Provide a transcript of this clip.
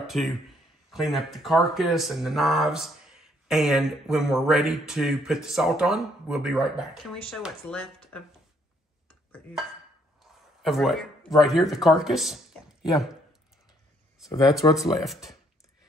To clean up the carcass and the knives. And when we're ready to put the salt on, we'll be right back. Can we show what's left of what? Right here, the carcass? Yeah. Yeah. So that's what's left.